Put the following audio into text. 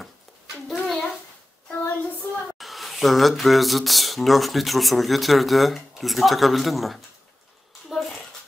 Dur ya. Tabancası var. Evet, Beyazıt Nerf Nitros'unu getirdi. Düzgün takabildin mi? Dur.